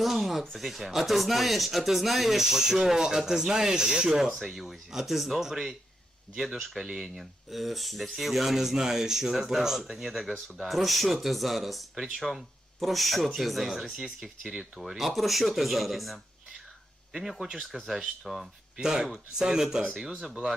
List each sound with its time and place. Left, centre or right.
0.0 s a sound: centre
0.5 s speech: centre
18.8 s speech: centre
20.2 s speech: centre